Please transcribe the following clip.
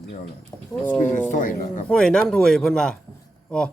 โอ้ ห้วยน้ำถ้วยเพิ่นว่า อ๋อ